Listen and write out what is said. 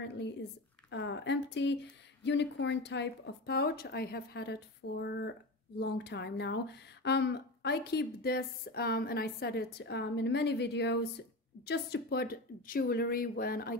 Currently is empty. Unicorn type of pouch. I have had it for a long time now. I keep this, and I said it in many videos, just to put jewelry when I